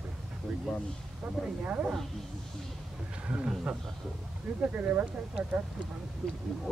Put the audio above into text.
Está preñada. Piensa que le vas a sacar su.